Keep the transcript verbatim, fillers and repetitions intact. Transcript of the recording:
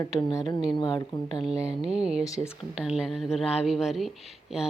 నేను వాడుకుంటానులే అని, యూస్ చేసుకుంటానులే అని. రావి వరి.